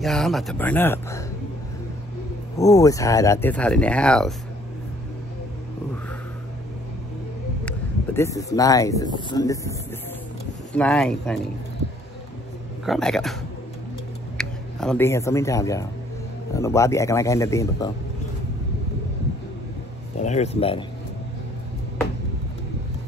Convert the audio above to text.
Y'all, I'm about to burn up. Ooh, it's hot out. It's hot in the house. Ooh. But this is nice. This is nice, honey. Girl, I'm acting. I don't be here so many times, y'all. I don't know why I be acting like I ain't never been here before. But I heard somebody.